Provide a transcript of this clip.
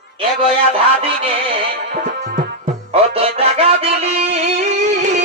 এগো আধা দিনে ও তুই টাকা দিলি।